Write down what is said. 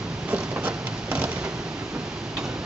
(no speech)